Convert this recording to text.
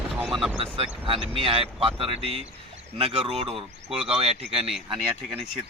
हवामान अभ्यासक आणि मी आहे पाथर्डी नगर रोडवर कोळगाव या ठिकाणी. आणि या ठिकाणी.